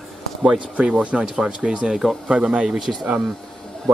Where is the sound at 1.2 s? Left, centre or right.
Centre.